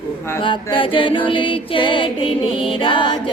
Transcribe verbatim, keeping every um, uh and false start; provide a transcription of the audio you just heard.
భక్తజనులిచ్చేటి Neeraja.